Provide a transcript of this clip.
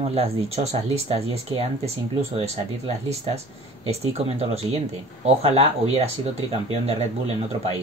Las dichosas listas, y es que antes incluso de salir las listas, Stig comentó lo siguiente: ojalá hubiera sido tricampeón de Red Bull en otro país.